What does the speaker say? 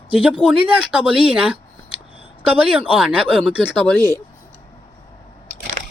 สีชมพูนี่น่าสตรอเบอรี่นะ สตรอเบอรี่อ่อนๆนะครับเออมันคือสตรอเบอรี่